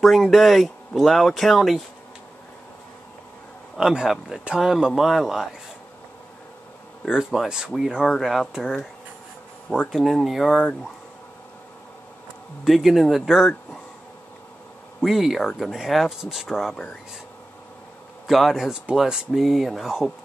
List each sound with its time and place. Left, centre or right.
0.0 s speech: centre
3.7 s speech: centre
7.1 s speech: centre
9.9 s speech: centre
12.6 s speech: centre
15.0 s speech: centre
16.7 s speech: centre
18.2 s speech: centre